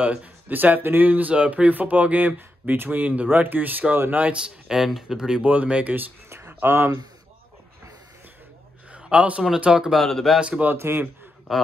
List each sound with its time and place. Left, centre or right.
0.0 s speech: right
0.5 s speech: right
4.1 s speech: right
4.4 s speech: centre
5.4 s speech: right
6.3 s a sound: right
8.9 s a sound: right
9.7 s speech: centre
10.0 s speech: centre
10.5 s speech: right
10.8 s speech: right
11.5 s speech: centre